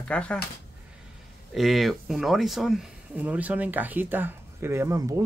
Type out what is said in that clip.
Caja. Un Horizon en cajita que le llaman.